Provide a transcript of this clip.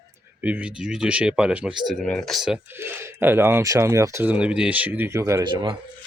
Bir video şey paylaşmak istedim yani kısa. Öyle ağam şahım yaptırdım da bir değişiklik yok aracıma.